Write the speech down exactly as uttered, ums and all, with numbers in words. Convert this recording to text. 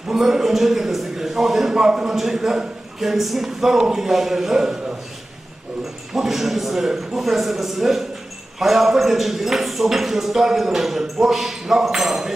Bunları öncelikle destekleyecek. Ama benim partim öncelikle kendisinin iktidar olduğu yerlerde bu düşüncesini, bu felsefesini hayata geçirdiğini somut göstergeler olacak. Boş lafla.